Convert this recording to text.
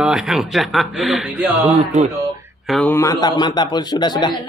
Duduk di dia, duduk. Yang mantap, mantap, sudah, sudah.